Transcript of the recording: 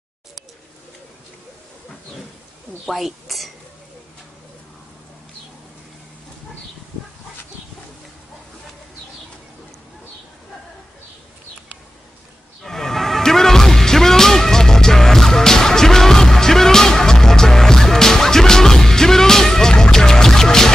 White. Give me the loot, give me the loot. Give me the loot, give me the loot. Give me the loot, give me the loot.